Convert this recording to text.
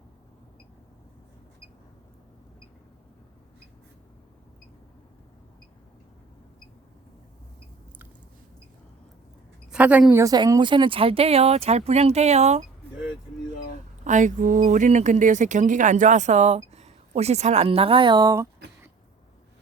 사장님 요새 앵무새는 잘 돼요? 잘 분양돼요? 네, 됩니다. 아이고, 우리는 근데 요새 경기가 안 좋아서 옷이 잘 안 나가요.